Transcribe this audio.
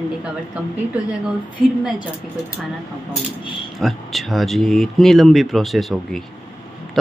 Monday का व्रत complete हो जाएगा और फिर मैं जाके कोई खाना खा पाऊंगी। अच्छा जी, इतनी लंबी प्रोसेस होगी।